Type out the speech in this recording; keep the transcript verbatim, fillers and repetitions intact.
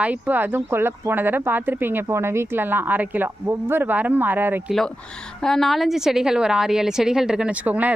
வாய்ப்பு. அதுவும் கொல்ல போன தடவை பார்த்துருப்பீங்க, போன வீக்லலாம் அரை கிலோ, ஒவ்வொரு வாரமும் அரை அரை கிலோ, நாலஞ்சு செடிகள், ஒரு ஆறு ஏழு செடிகள் இருக்குன்னு வச்சுக்கோங்களேன்.